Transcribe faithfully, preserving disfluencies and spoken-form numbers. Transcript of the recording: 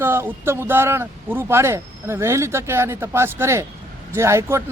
ઉત્તમ ઉદાહરણ પૂરું પાડે અને વહેલી તકે આની તપાસ કરે. જે હાઈકોર્ટ.